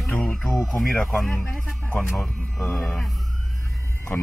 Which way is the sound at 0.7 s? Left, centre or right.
Centre.